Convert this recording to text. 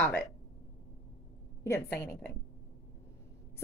it. He didn't say anything.